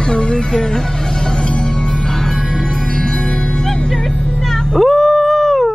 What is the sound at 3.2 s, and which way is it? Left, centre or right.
Music, centre.